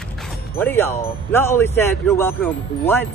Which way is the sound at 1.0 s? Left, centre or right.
Centre.